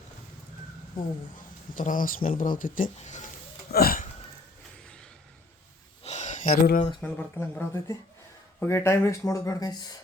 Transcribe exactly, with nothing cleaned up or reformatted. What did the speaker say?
ಓ, ಒಂಥರ ಸ್ಮೆಲ್ ಬರತೈತಿ. ಯಾರು ಇರ್ಲಾರ್ದ ಸ್ಮೆಲ್ ಬರ್ತಲ್ಲ, ಹಂಗೆ ಬರತೈತಿ. Okay, time waste ಮಾಡೋದು ಬೇಡ ಗೈಸ್.